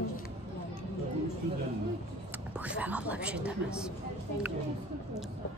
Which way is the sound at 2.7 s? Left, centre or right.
Centre.